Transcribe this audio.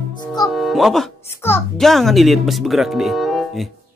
Skop. Mau apa? Skop. Jangan, lihat masih bergerak deh.